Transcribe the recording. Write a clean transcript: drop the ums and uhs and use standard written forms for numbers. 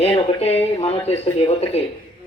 నేను ఒకటే మనం చేసేది యువతకి.